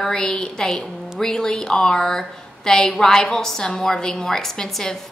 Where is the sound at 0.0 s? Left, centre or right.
Centre.